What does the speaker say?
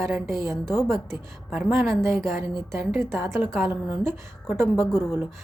Guarantee ఎంతో భక్తి. పరమానందయ్య గారిని తండ్రి తాతల కాలం నుండి కుటుంబ గురువులు.